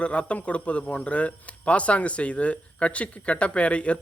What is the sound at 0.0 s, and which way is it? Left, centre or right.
A man's voice, left.